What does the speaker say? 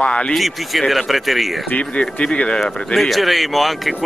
Tipiche della prateria. Tipiche della prateria. Leggeremo anche